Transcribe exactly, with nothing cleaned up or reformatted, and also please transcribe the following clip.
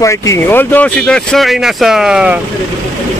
Parking. Although si Sir ay nasa